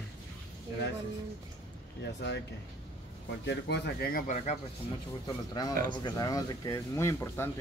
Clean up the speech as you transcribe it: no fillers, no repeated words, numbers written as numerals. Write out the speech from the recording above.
Gracias. Igualmente. Ya sabe que cualquier cosa que venga para acá, pues con mucho gusto lo traemos, ¿verdad? Porque sabemos de que es muy importante.